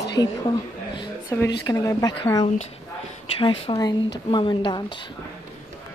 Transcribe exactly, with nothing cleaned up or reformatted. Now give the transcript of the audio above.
People. So we're just gonna go back around, try find mum and dad.